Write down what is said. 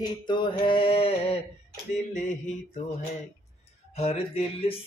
ही तो है, दिल ही तो है, हर दिल।